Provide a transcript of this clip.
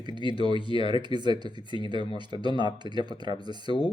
Під відео є реквізити офіційні, де ви можете донатити для потреб ЗСУ.